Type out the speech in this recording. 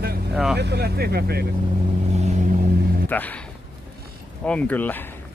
Joo. Nyt tulee tyhmä fiilis. Tää on kyllä.